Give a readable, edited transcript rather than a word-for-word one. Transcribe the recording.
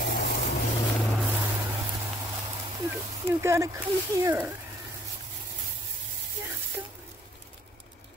You gotta come here. You have to.